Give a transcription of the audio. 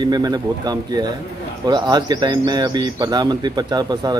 में मैंने बहुत काम किया है और आज के टाइम में अभी प्रधानमंत्री प्रचार प्रसार।